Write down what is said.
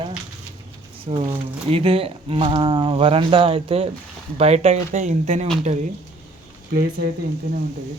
So ఇదే మా వరండా అయితే. బయట అయితే ఇంతనే ఉంటుంది, ప్లేస్ అయితే ఇంతనే ఉంటుంది.